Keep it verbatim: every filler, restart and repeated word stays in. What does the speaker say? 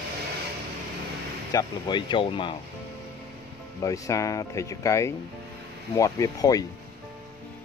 ចាប់ល្វីចូលមកដោយសារត្រីចកែងមាត់វាផុយ។